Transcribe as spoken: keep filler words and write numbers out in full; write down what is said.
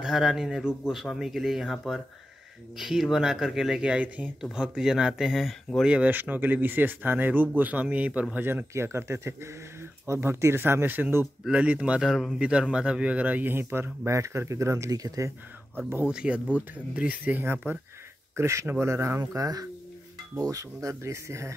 राधा रानी ने रूप गोस्वामी के लिए यहाँ पर खीर बना करके लेके आई थी। तो भक्त जन आते हैं, गौड़ीय वैष्णव के लिए विशेष स्थान है। रूप गोस्वामी यहीं पर भजन किया करते थे और भक्ति रसामृत सिंधु, ललित माधव, विदर्भ माधव वगैरह यहीं पर बैठ करके ग्रंथ लिखे थे। और बहुत ही अद्भुत दृश्य है यहाँ पर कृष्ण बलराम का, बहुत सुंदर दृश्य है।